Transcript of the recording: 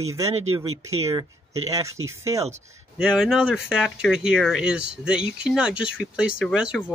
Preventative repair that actually failed. Now, another factor here is that you cannot just replace the reservoir.